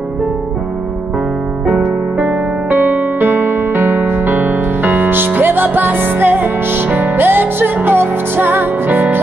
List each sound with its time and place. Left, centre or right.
1.7 s music: right